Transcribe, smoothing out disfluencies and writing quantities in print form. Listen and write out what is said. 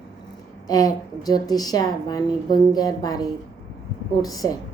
এক জ্যোতিষা বাণী বঙ্গের বাড়ি উঠছে।